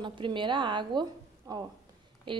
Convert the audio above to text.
Na primeira água, ó, ele